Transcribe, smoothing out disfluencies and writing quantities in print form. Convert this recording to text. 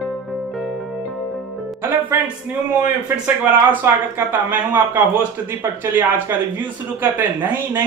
Hello friends, new movie में फिर से एक बार और स्वागत करता हूं। मैं हूं आपका होस्ट दीपक। चलिए आज का रिव्यू शुरू करते हैं। नहीं।